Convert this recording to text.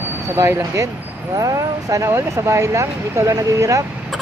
Sa bahay lang din. Wow, sana all nasa bahay lang. Ikaw lang naghihirap.